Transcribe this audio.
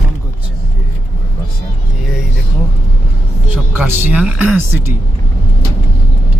Phone করছে। এই দেখো সব কার্শিয়াং সিটি।